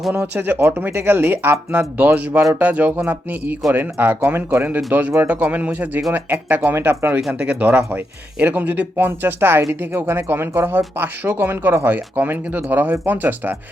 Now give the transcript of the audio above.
তখন হচ্ছে যে অটোমেটিক্যালি আপনার 10-12টা যখন আপনি করেন, কমেন্ট করেন, ওই 10-12টা কমেন্ট মুছে যে কোনো একটা কমেন্ট আপনার ওইখান থেকে ধরা হয়। এরকম যদি 50টা আইডি থেকে ওখানে কমেন্ট করা হয়, 500 কমেন্ট করা হয়, কমেন্ট কিন্তু ধরা হয় 50টা।